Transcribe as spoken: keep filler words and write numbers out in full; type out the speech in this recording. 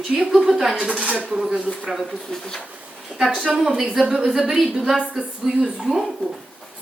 Чи є клопотання до початку розгляду справи по суті? Так, шановний, заб- заберіть, будь ласка, свою зйомку.